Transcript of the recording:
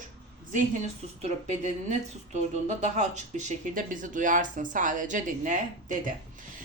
Zihnini susturup bedenini susturduğunda daha açık bir şekilde bizi duyarsın. Sadece dinle dedi.